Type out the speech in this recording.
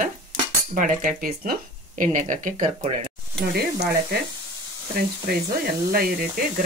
ಬಾಳೆಕಾಯಿ ಪೀಸ್ನು ಎಣ್ಣೆಗೆ ಹಾಕಿ ಕರ್ಕೊಳ್ಳೋಣ. ನೋಡಿ, ಬಾಳೆಕಾಯಿ ಫ್ರೆಂಚ್ ಫ್ರೈಸು ಎಲ್ಲ ಈ ರೀತಿ.